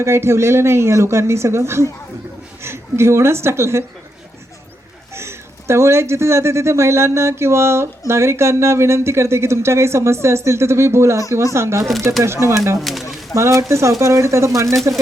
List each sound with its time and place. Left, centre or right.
0.0 s speech: right
5.1 s speech: right
12.8 s speech: centre
13.3 s speech: right